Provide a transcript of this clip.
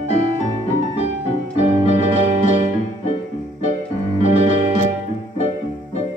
(no speech)